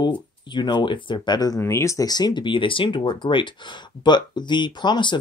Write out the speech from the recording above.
You know if they're better than these. They seem to be. They seem to work great. But the promise of